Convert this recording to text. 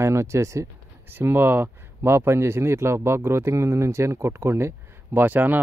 ఆయన వచ్చేసి సింబా బాగా పనిచేసింది. ఇట్లా బాగా గ్రోతింగ్ మీద నుంచి అని కొట్టుకోండి. బాగా చాలా.